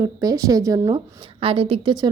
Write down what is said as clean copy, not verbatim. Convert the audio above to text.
উঠবে সেই জন্য। আর এদিক দিয়ে।